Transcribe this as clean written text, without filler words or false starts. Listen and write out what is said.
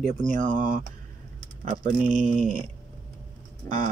Dia punya apa ni.